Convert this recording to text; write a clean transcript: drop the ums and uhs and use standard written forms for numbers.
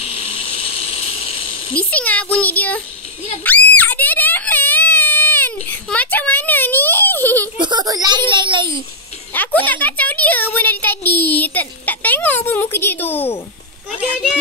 Bising ah bunyi dia. Ah, dia Demen. Macam mana ni? Lari, lari, lari. Aku tak kacau dia pun dari tadi. Tak tengok pun muka dia tu. Kerja dia.